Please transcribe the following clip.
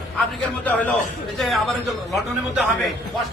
আফ্রিকার মধ্যে হলো, এই যে আবার লন্ডনের মধ্যে হবে।